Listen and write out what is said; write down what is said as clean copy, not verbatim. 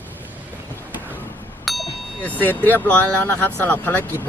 เสร็จเรียบร้อยแล้วนะครับสำหรับภารกิจ